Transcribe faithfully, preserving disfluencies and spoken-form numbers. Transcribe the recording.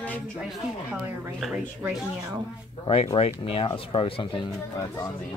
I see color right, right, right meow. Right, right, meow. It's probably something that's on the